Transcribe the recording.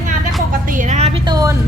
งานได้ปกตินะคะพี่ตูน